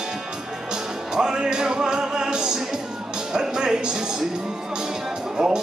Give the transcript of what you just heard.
Only one I see that makes you see.